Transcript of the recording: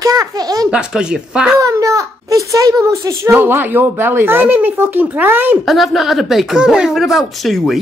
Can't fit in. That's because you're fat. No, I'm not. This table must have shrunk. Not like your belly, then. I'm in my fucking prime. And I've not had a bacon butty for about 2 weeks.